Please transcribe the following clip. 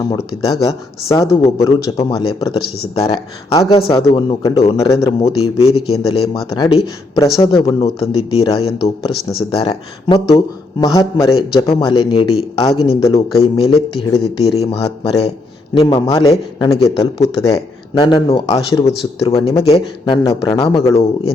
ಮಾಡುತ್ತಿದ್ದಾಗ ಸಾಧುವೊಬ್ಬರು ಜಪಮಾಲೆ ಪ್ರದರ್ಶಿಸಿದ್ದಾರೆ. ಆಗ ಸಾಧುವನ್ನು ಕಂಡು ನರೇಂದ್ರ ಮೋದಿ ವೇದಿಕೆಯಿಂದಲೇ ಮಾತನಾಡಿ, ಪ್ರಸಾದವನ್ನು ತಂದಿದ್ದೀರಾ ಎಂದು ಪ್ರಶ್ನಿಸಿದ್ದಾರೆ. ಮತ್ತು ಮಹಾತ್ಮರೇ, ಜಪಮಾಲೆ ನೀಡಿ, ಆಗಿನಿಂದಲೂ ಕೈ ಮೇಲೆತ್ತಿ ಹಿಡಿದಿದ್ದೀರಿ ಮಹಾತ್ಮರೇ, ನಿಮ್ಮ ಮಾಲೆ ನನಗೆ ತಲುಪುತ್ತದೆ, ನನ್ನನ್ನು ಆಶೀರ್ವದಿಸುತ್ತಿರುವ ನಿಮಗೆ ನನ್ನ ಪ್ರಣಾಮಗಳು.